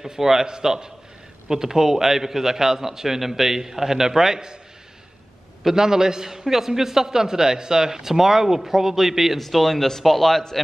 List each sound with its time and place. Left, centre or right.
0.1 s a man's voice: centre
5.6 s a man's voice: centre
9.4 s speech: centre